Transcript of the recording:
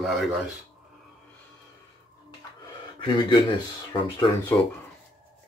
Lather, guys. Creamy goodness from Sterling Soap.